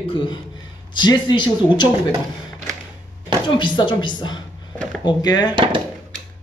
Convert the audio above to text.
그 GS25에서 5,900원. 좀 비싸, 좀 비싸. 먹을게.